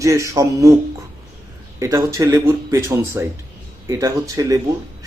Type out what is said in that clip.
যে সম্মুখ, এটা হচ্ছে লেবুর পেছন সাইড, এটা হচ্ছে লেবুর।